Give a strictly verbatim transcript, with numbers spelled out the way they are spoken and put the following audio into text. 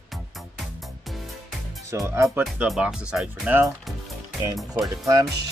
So I'll put the box aside for now. And for the clam